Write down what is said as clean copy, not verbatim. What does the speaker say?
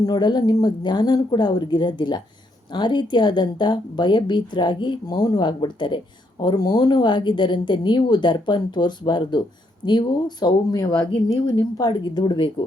ನೋಡಲ್ಲ, ನಿಮ್ಮ ಜ್ಞಾನನೂ ಕೂಡ ಅವ್ರಿಗಿರೋದಿಲ್ಲ. ಆ ರೀತಿಯಾದಂಥ ಭಯಭೀತರಾಗಿ ಮೌನವಾಗಿಬಿಡ್ತಾರೆ. ಅವರು ಮೌನವಾಗಿದ್ದರಂತೆ ನೀವು ದರ್ಪನ ತೋರಿಸ್ಬಾರ್ದು. ನೀವು ಸೌಮ್ಯವಾಗಿ ನೀವು ನಿಮ್ಮ ಪಾಡಿಗೆ ಇದ್ದುಬಿಡಬೇಕು.